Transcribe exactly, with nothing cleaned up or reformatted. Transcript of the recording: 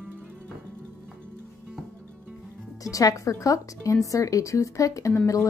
To check for cooked, insert a toothpick in the middle.